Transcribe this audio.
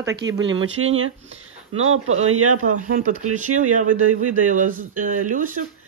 Такие были мучения. Но он подключил, я выдаила Люсю.